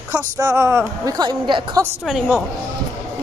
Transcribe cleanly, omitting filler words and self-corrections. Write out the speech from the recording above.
Costa! We can't even get a Costa anymore.